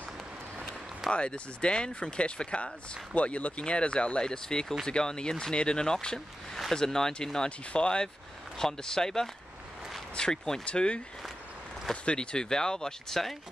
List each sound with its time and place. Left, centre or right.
1.1 s speech: left; by 13.4 s centre